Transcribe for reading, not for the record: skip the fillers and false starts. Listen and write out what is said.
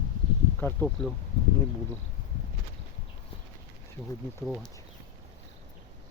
Картоплю не буду сьогодні трогати.